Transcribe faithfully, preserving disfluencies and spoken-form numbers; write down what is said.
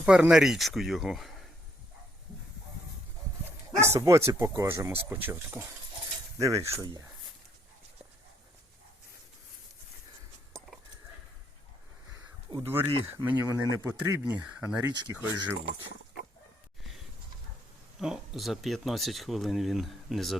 Тепер на річку його. І собаці покажемо спочатку. Диви, що є. У дворі мені вони не потрібні, а на річці хай живуть. Ну, за п'ятнадцять хвилин він не